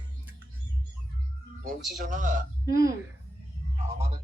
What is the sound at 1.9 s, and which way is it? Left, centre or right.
Speech, right.